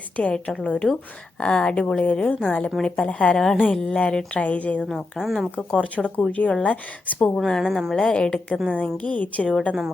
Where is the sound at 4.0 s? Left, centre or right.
Centre.